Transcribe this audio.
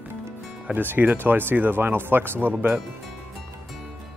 I just heat it till I see the vinyl flex a little bit.